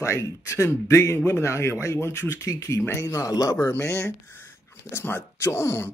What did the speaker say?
Like 10 billion women out here. Why you want to choose Kiki, man? You know I love her, man. That's my John.